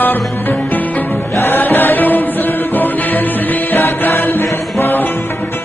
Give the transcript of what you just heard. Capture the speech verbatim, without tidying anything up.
لا لا يوم زرقوني رجليا كان المصباح.